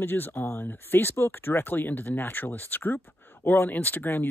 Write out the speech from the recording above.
Images on Facebook directly into the Naturalists group, or on Instagram.